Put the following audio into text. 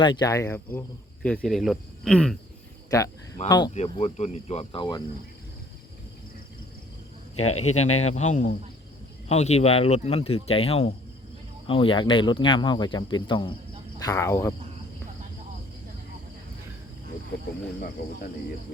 รายจ่ายครับ โอ้เพื่อสิได้รถ กะ หมามันเสียบัวตัวนี้จอบตะวัน กะเฮ็ดจั่งใดครับเฮาคิดว่ารถมันถูกใจเฮาเฮาอยากได้รถงามเฮาก็จำเป็นต้องท่าเอาครับ รถก็ประมูลมากกว่าท่านได้เฮ็ด